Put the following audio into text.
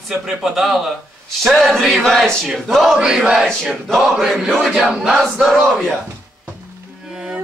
Припадала. Щедрий вечір, добрий вечір, добрим людям на здоров'я!